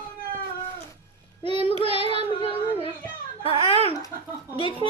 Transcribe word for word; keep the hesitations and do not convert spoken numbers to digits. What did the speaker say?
Benim koyarsan bir şey olur mu? Aa, geçme.